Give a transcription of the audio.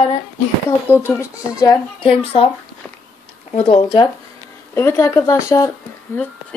Tane iki katlı otobüs çizeceğim. Temsa. O da olacak. Evet arkadaşlar.